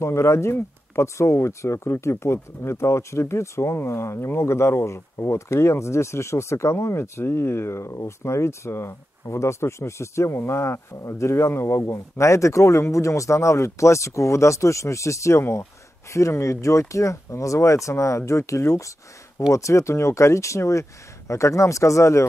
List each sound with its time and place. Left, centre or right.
0.0 s speech: left